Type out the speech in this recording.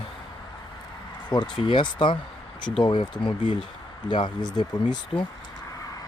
Ford Fiesta, чудовий автомобіль для їзди по місту.